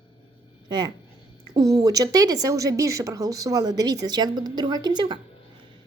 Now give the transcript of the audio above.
О, 4 це вже більше проголосувало. Дивіться, зараз буде друга кінцівка.